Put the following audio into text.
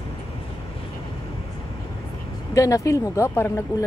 Ga, na-feel mo ga? Parang nag-ulan.